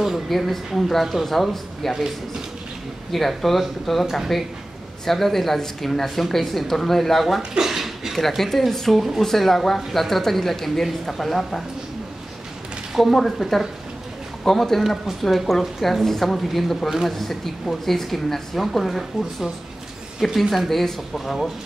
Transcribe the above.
Los viernes un rato, los sábados y a veces. Mira, todo café. Se habla de la discriminación que hay en torno del agua, que la gente del sur usa el agua, la tratan y la que envían a Iztapalapa. ¿Cómo respetar, cómo tener una postura ecológica si estamos viviendo problemas de ese tipo, si hay discriminación con los recursos? ¿Qué piensan de eso, por favor?